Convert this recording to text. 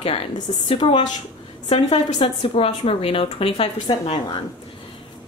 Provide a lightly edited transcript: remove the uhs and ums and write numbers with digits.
Yarn. This is superwash, 75% superwash merino, 25% nylon.